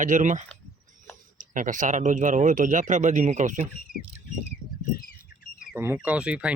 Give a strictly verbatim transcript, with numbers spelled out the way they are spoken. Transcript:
હાજરમાં, નકર સારા ડોઝવાળો હોય તો જાફરાબાદી મુકાવશું, પણ મુકાવશું એ ફાઇન.